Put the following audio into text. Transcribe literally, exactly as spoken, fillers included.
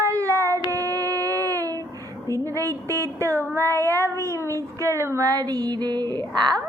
রে, দিন রাইতে তোমায় আমি মিস কল মারি রে।